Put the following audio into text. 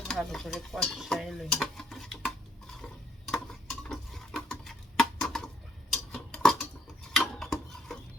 ভালো করে কষাই লই।